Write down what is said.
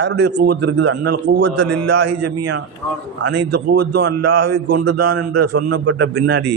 யாருடைய கூவத்து இருக்குது? அன்னல் கூவத்தல் இல்லாஹி ஜமியா, அனைத்து கூவத்தும் அல்லாஹ்வை கொண்டுதான் என்று சொன்னப்பட்ட பின்னாடி.